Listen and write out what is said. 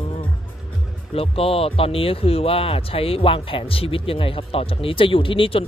แล้วก็ตอนนี้ก็คือว่าใช้วางแผนชีวิตยังไงครับ ต่อจากนี้จะอยู่ที่นี่จน